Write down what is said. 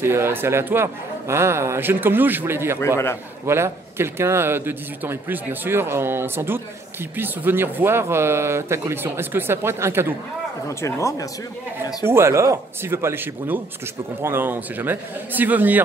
C'est aléatoire. Hein, un jeune comme nous, je voulais dire. quoi. Oui, Voilà. Voilà, quelqu'un de 18 ans et plus, bien sûr, sans doute, qui puisse venir voir ta collection. Est-ce que ça pourrait être un cadeau? Éventuellement, bien sûr. Bien sûr. Ou alors, s'il veut pas aller chez Bruno, ce que je peux comprendre, hein, on ne sait jamais, s'il veut venir